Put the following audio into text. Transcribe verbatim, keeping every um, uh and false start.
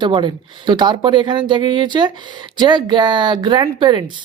পারেন। তো তারপরে এখানে দেখা গিয়েছে যে গ্র্যান্ড প্যারেন্টস।